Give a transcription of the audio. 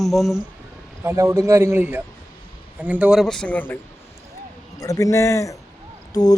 സംഭവമൊന്നും അലൗഡും കാര്യങ്ങളില്ല. അങ്ങനത്തെ കുറേ പ്രശ്നങ്ങളുണ്ട് ഇവിടെ. പിന്നെ.